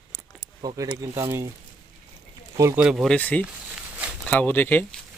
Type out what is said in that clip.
পকেটে কিন্তু আমি ফুল করে ভরেছি, খাবো দেখে।